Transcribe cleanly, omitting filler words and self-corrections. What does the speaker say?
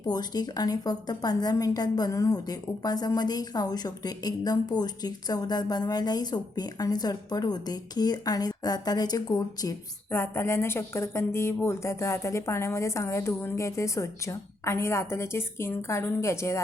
पौष्टिक आणि फक्त 15 मिनिटात बनवून होते. उपासामध्येही खाऊ शकतो. एकदम पौष्टिक, चवदार, बनवायलाही सोपी आणि झटपट होते. खीर आणि रताळ्याचे गोड चिप्स. रताळ्यांना शक्करकंदीही बोलतात. रताळे पाण्यामध्ये चांगले धुवून घ्यायचे स्वच्छ आणि रताळ्याची स्किन काढून घ्यायचे.